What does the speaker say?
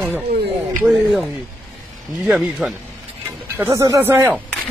ဝေးရောင်ကြီးညီရက်မိထွက်နေ။ထွက်ဆွဲထွက်ဆွဲရောင်။